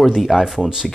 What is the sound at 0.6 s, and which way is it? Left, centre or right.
Speech, centre.